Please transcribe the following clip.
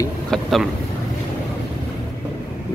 ختم۔